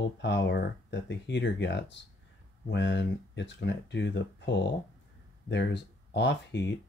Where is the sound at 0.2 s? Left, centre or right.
Left.